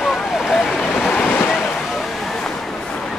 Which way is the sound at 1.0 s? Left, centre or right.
Left.